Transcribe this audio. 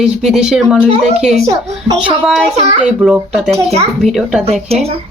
দেশ বিদেশের মানুষ দেখে, সবাই কিন্তু এই ব্লগটা দেখে, ভিডিওটা দেখে।